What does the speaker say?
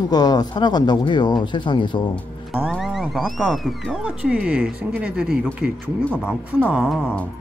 가 살아간다고 해요, 세상에서. 아, 아까 그 뼈같이 생긴 애들이 이렇게 종류가 많구나.